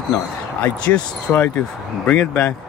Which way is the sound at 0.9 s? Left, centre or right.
Left.